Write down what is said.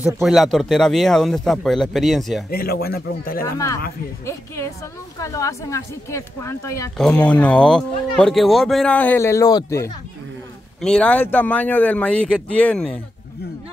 Pues la tortera vieja, ¿dónde está pues la experiencia? Es lo bueno preguntarle a la mamá, fíjese. Es que eso nunca lo hacen así que cuánto hay aquí. ¿Cómo no? Porque vos mirás el elote, mirás el tamaño del maíz que tiene.